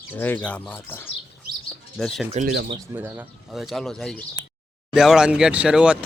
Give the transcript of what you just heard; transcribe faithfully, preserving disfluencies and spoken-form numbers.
જય ગા માતા. દર્શન કરી લીધા મસ્ત મજાના. હવે ચાલો જઈએ. દેવળાન ગેટ શરૂઆત.